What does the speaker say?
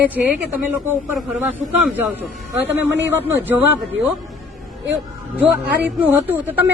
છે કે તમે લોકો ઉપર ફરવા શું કામ જાઓ છો? હવે તમે મને એ વાતનો જવાબ દો. એ જો આ રીતનું હતું તો તમે.